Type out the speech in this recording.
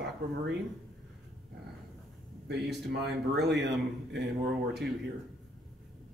Aquamarine. They used to mine beryllium in World War II here.